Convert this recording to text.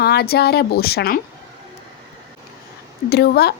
ആചാരഭൂഷണം, ധ്രുവ.